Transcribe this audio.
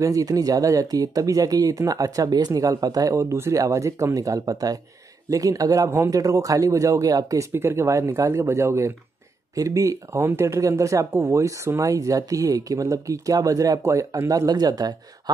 इतनी ज़्यादा जाती है, तभी जाके ये इतना अच्छा बेस निकाल पाता है और दूसरी आवाज़ें कम निकाल पाता है। लेकिन अगर आप होम थिएटर को खाली बजाओगे, आपके स्पीकर के वायर निकाल के बजाओगे, फिर भी होम थिएटर के अंदर से आपको वॉइस सुनाई जाती है कि मतलब कि क्या बज रहा है, आपको अंदाज़ लग जाता है।